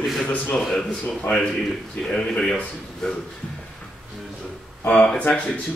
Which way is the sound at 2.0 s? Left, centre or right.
Centre.